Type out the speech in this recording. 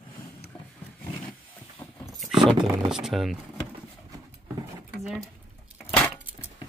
There's something in this tin. Is there?